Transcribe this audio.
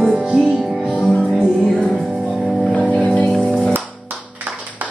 Keep you near.